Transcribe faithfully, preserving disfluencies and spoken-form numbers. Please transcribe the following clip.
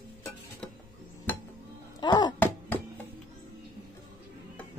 Ah!